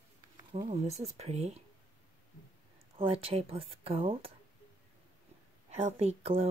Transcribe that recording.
Oh, this is pretty. Leche plus gold. Healthy glow.